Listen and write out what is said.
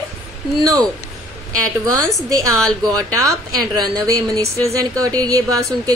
No. At once they all got up and run away. Ministers and courtier ये बात सुन के।